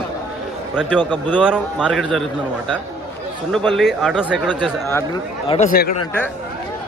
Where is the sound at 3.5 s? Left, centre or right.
Centre.